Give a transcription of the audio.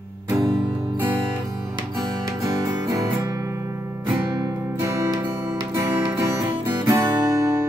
(no speech)